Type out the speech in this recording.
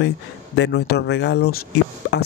De nuestros regalos y